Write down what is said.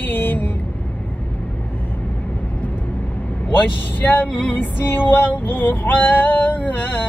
والشمس وضحاها.